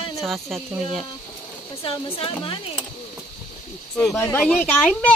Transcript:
Saka sa tuya. Pasama-sama ni. Bye-bye, kain be.